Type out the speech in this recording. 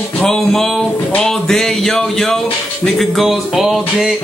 Homo, all day, yo, yo. Nigga goes all day.